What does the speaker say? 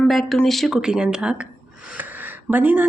Back to Nishu cooking and vlog. ಬನ್ನಿ, ನಾನು.